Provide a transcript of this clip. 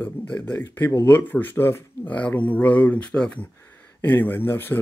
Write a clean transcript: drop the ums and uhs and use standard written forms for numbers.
People look for stuff out on the road and stuff. And anyway, enough said.